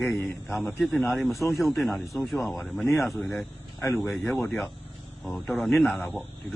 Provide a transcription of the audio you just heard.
ခဲ့ရင်ဒါမဖြစ်သင့်တာတွေမဆုံးရှုံးသင့်တာတွေဆုံးရှုံးရပါတယ်။မနေ့ကဆိုရင်လည်းအဲ့လိုပဲရဲဘော်တယောက်ဟိုတော်တော်နစ်နာတာပေါ့ဒီ။